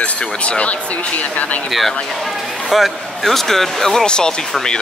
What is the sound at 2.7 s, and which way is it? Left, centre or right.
Speech, centre.